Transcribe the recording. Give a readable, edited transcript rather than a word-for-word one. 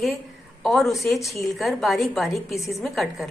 और उसे छीलकर बारीक बारीक पीसेस में कट कर।